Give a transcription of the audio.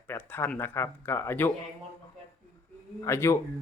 8 ท่านนะครับ ก็อายุ